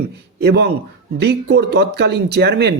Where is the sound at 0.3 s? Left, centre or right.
Right.